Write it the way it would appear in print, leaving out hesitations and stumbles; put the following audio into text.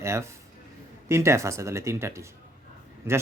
F, তিনটা F আছে, তাহলে তিনটা টি। জাস্ট।